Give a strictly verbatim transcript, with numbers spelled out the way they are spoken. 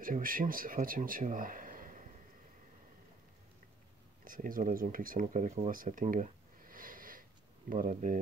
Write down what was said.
Reușim să facem ceva. Să izolez un pic, să nu care cumva să atingă bara de.